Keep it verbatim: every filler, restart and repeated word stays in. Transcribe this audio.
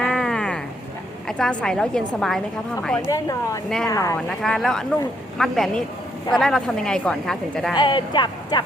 อาจารย์ใส่แล้วเย็นสบายไหมคะผ้าไหม โอ้โหแน่นอน แน่นอนนะคะ แล้วนุ่งมัดแบบนี้ตอนแรกเราทำยังไงก่อนคะถึงจะได้ เออจับจับ